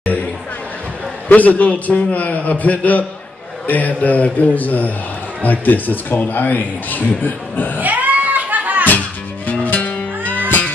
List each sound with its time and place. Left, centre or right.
1.3 s a man's voice: left
7.8 s a sound: right
9.5 s music: left